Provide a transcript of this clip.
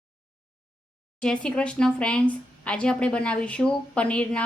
જય શ્રી કૃષ્ણ ફ્રેન્ડ્સ, આજે આપણે બનાવીશું પનીરના.